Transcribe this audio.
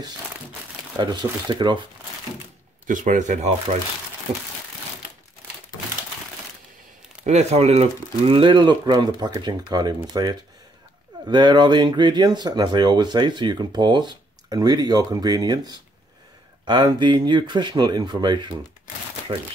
I just took the sticker off, just where it said half price. Let's have a little look round the packaging. I can't even say it. There are the ingredients, and as I always say, so you can pause and read at your convenience. And the nutritional information.